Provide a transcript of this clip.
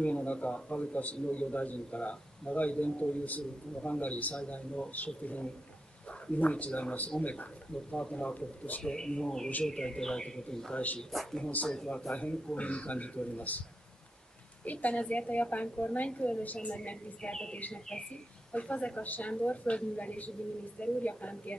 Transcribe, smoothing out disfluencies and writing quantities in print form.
の中、ファゼカス農業大臣から、長い伝統を有するこのハンガリー最大の食品見本市でありますオメックのパートナー国として日本をご招待いただいたことに対し、日本政府は大変光栄に感じております。 Éppen ezért a japán kormány különösen nagy megtiszteltetésnek veszi, hogy Fazekas Sándor földművelésügyi miniszter úr Japánt kérte.